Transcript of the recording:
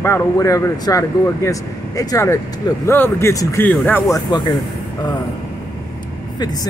About or whatever to try to go against. They try to, look, love will get you killed. That was fucking 50 Cent.